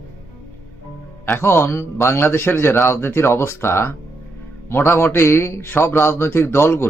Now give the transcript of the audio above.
এখন বাংলাদেশের যে রাজনীতির অবস্থা, মোটামুটি সব রাজনৈতিক দলগুলো।